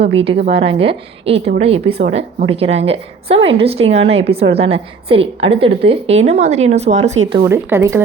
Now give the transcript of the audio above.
வீட்டுக்கு வராங்க. இதோட எபிசோடை முடிக்கிறாங்க. செம்ம இன்ட்ரெஸ்டிங்கான எபிசோடு தானே. சரி, அடுத்தடுத்து என்ன மாதிரியான சுவாரஸ்யத்தோடு கதைக்கள.